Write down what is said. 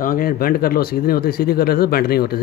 टांगें बेंड कर लो सीधी नहीं होती, सीधी कर ले तो बेंड नहीं होती।